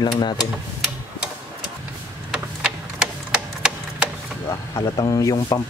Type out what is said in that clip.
Lang natin. Diba? Halatang yung pang